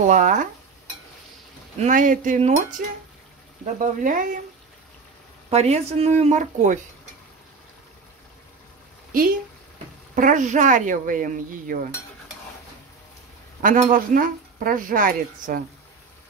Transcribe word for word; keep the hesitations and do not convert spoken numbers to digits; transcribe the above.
На этой ноте добавляем порезанную морковь и прожариваем ее. Она должна прожариться.